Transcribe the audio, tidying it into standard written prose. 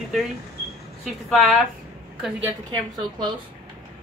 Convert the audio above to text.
63, 65, because he got the camera so close.